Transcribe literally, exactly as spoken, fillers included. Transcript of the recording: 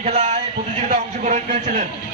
খেলায় প্রতিযোগিতা অংশগ্রহণ করেছিলেন।